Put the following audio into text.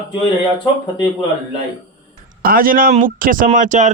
જોઈ રહ્યા છો ફતેપુરા લાઈવ. આજના મુખ્ય સમાચાર.